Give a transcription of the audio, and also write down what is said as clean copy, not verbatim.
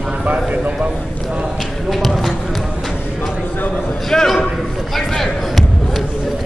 Go!